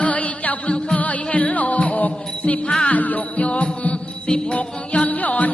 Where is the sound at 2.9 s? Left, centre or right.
Left.